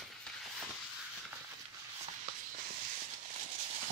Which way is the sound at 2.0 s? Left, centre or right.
Right.